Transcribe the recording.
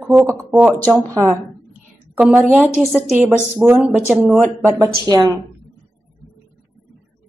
Khu ka kpo jong pha. Ko Maria Theisotti basbun, bajemnud bad bathiang.